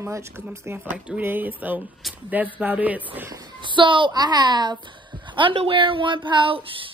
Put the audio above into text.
Much because I'm staying for like 3 days, so that's about it. So I have underwear in one pouch.